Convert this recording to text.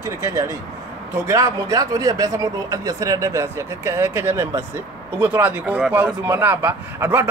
Kĩrĩ Kenya rĩ, mũngĩratwĩrire mbeca mũndũ athiĩ acerende mbeca ciake Kenyan Embassy, ũguo tũrathiĩ Andũ a kwa Huduma diaspora. Namba andũ a.